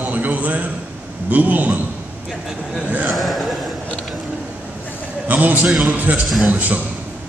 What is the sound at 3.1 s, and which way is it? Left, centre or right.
Chuckle, centre.